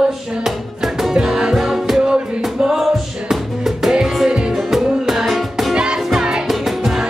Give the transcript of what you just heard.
Ocean, dial up your emotion, dancing in the moonlight. That's right. You can find